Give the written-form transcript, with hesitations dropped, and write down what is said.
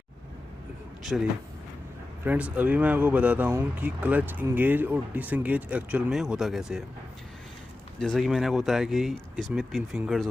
चलिए फ्रेंड्स, अभी मैं आपको बताता हूँ कि क्लच इंगेज और डिसएंगेज एक्चुअल में होता कैसे है। जैसा कि मैंने आपको बताया कि इसमें 3 फिंगर्स।